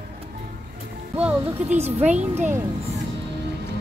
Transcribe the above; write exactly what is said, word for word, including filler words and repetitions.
Whoa, look at these reindeers.